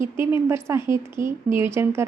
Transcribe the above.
किती मेंबर्स आहेत की नियोजन.